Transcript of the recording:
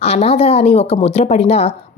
అనాథ అని ఒక ముద్ర పడినా.